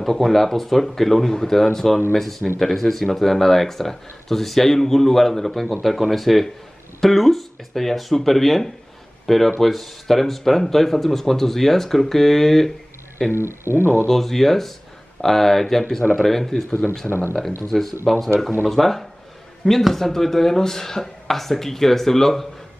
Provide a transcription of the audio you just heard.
Tampoco en la Apple Store, porque lo único que te dan son meses sin intereses y no te dan nada extra. Entonces, si hay algún lugar donde lo pueden contar con ese plus, estaría súper bien. Pero pues estaremos esperando. Todavía faltan unos cuantos días. Creo que en 1 o 2 días ya empieza la preventa y después lo empiezan a mandar. Entonces vamos a ver cómo nos va. Mientras tanto, italianos, hasta aquí queda este vlog.